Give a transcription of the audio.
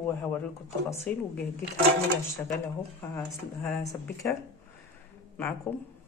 وهوريكم التفاصيل. وجيت هعملها اشتغل اهو، هسبكها معاكم.